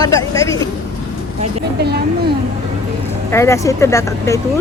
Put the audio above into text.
Padat ni tadi. Dah lama. Saya dah settle dah kat kedai tu.